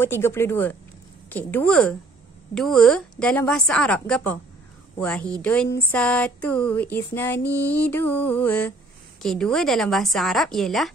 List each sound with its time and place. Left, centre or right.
0.0 s music: centre
1.3 s a woman's voice: centre
5.9 s music: centre
9.2 s a woman's voice: centre